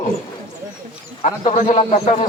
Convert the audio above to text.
అనంతపురం జిల్లా దత్తత.